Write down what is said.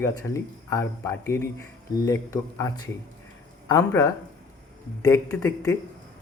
গাছালি আর ভাটিয়ারী লেক তো আছেই। আমরা দেখতে দেখতে।